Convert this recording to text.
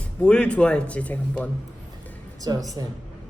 뭘 좋아할지 제가 한번. 자, 쌤.